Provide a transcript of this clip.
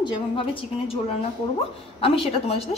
যেমনভাবে চিকেনের ঝোল রান্না করব আমি সেটা তোমাদের সাথে।